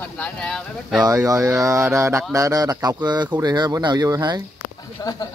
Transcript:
Rồi đặt cọc khu này bữa nào vô hái.